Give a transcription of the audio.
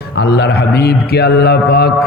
আল্লাহর হাবিবকে আল্লাহ পাক।